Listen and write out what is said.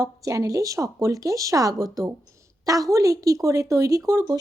চ্যানেলে সকলকে স্বাগত। তাহলে কি করে তৈরি করব?